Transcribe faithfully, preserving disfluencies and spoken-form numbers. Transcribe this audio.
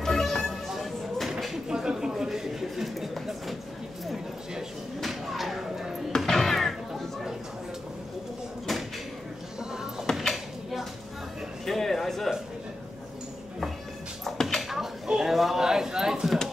オッケー、ナイス。ナイスナイス。